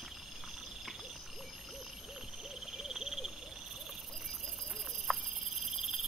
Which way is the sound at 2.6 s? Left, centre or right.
Centre.